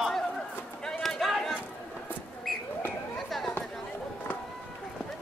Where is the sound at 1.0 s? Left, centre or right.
Centre.